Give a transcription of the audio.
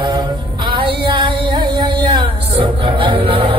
Ay, ay, ay, ay, ay.